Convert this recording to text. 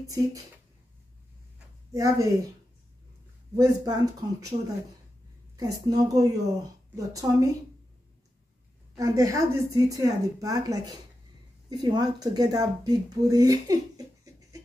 Thick. They have a waistband control that can snuggle your tummy, and they have this detail at the back, like if you want to get that big booty.